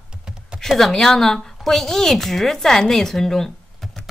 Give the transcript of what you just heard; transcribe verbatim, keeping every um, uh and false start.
是怎么样呢？会一直在内存中。